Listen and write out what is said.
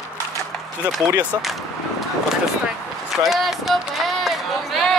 진짜 볼이었어? 어땠어? 스트라이크? Let's go back.